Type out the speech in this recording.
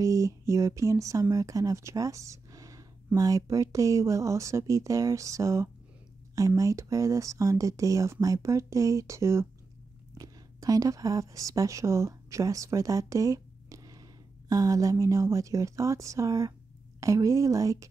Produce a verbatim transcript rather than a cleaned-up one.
European summer kind of dress. My birthday will also be there, so I might wear this on the day of my birthday to kind of have a special dress for that day. Uh, let me know what your thoughts are. I really like.